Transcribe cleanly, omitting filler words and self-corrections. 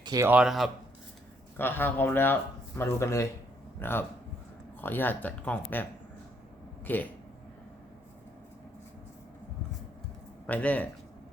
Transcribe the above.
Chaos นะครับ ก็ถ้าพร้อมแล้วมาดูกันเลยนะครับ ขออนุญาตจัดกล้องแป๊บ โอเค ไปเลย